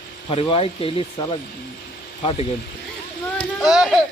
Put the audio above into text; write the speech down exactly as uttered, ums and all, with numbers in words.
फरवाई कैली साला फाट गइल।